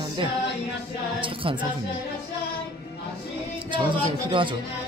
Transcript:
한데 착한 선생님. 저런 선생님 필요하죠.